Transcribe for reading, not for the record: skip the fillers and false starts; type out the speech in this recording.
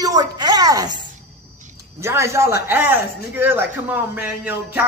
York ass. Giants, y'all are ass, nigga. Like, come on, man. You know,